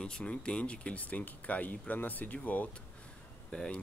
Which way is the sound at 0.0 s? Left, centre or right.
Centre.